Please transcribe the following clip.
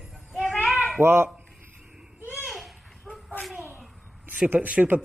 What? Super, super.